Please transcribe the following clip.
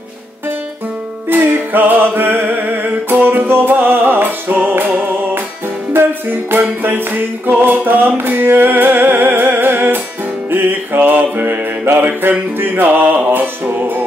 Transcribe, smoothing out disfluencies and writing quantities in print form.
Hija del Cordobazo, del 55 también, hija del Argentinazo.